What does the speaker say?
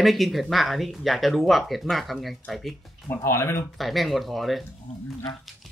ไม่กินเผ็ดมากอันนี้อยากจะรู้ว่าเผ็ดมากทำไงใส่พริก หมดห่อเลยไม่รู้ ใส่แม่งหมดห่อเลย อ่ะ